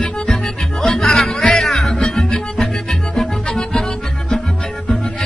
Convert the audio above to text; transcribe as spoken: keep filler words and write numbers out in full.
¡Monta la morena!